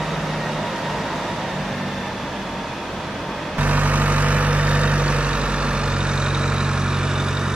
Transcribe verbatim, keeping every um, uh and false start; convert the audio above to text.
(no speech)